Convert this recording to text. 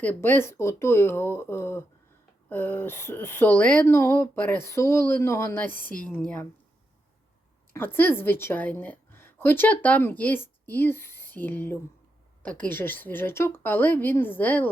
Без отого соленого, пересоленого насіння. А це звичайне. Хоча там є і з сіллю. Такий же ж свіжачок, але він зелений.